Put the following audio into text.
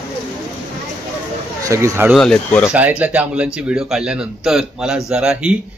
सगळी झाडून आलेत पोरं. शाळेतल्या त्या मुलांचे व्हिडिओ काढल्यानंतर मला जराही.